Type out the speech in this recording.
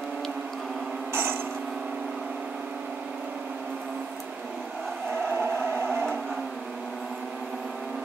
(no speech)